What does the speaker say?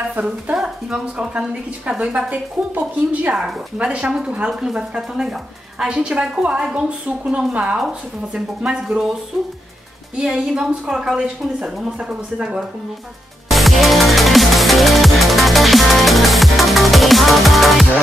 A fruta e vamos colocar no liquidificador e bater com um pouquinho de água. Não vai deixar muito ralo que não vai ficar tão legal. A gente vai coar igual um suco normal, só pra fazer um pouco mais grosso. E aí vamos colocar o leite condensado. Vou mostrar pra vocês agora como vou fazer.